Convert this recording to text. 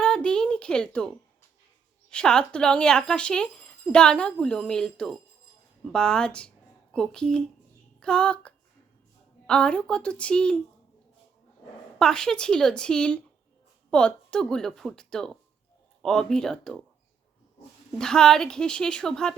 দিন খেলতো, সাত রঙে আকাশে ডানাগুলো মেলতো। বাজ, কোকিল, কাক, আরও কত চিল। পাশে ছিল ঝিল, পদ্মগুলো ফুটত অবিরত। ধার ঘেঁষে শোভা।